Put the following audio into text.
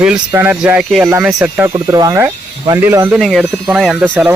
Wheel spanner, Jackie எல்லாமே செட்டாக கொடுத்துருவாங்க. வண்டியில் வந்து நீங்கள் எடுத்துகிட்டு போனால் எந்த செலவும்.